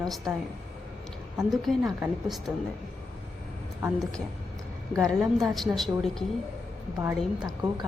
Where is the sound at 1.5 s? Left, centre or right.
Centre.